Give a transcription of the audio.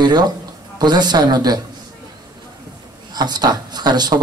Που δεν φαίνονται. Αυτά. Ευχαριστώ.